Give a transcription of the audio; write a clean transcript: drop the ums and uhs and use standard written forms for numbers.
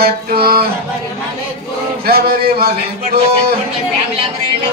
శబరిమలకు.